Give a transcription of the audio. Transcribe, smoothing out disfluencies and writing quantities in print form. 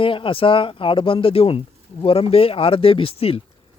असा आडबंद देऊन वरंबे अर्धे भिजतील.